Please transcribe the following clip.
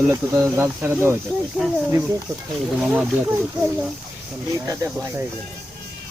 তো জাল ছেড়ে দেওয়া হইতে। মামা।